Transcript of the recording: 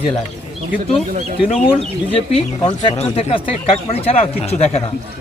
জেলায়। কিন্তু তৃণমূল বিজেপি কন্ট্রাক্টরদের কাছ থেকে কাটমানি ছাড়া আর কিচ্ছু দেখে না।